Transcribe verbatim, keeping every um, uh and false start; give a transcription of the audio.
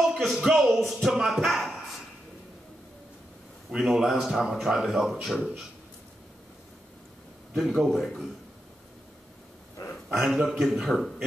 Focus goes to my past. We know last time I tried to help a church, didn't go that good. I ended up getting hurt.